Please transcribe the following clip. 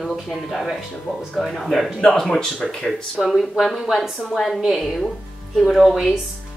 Looking in the direction of what was going on. No, not as much as the kids. When we went somewhere new, he would always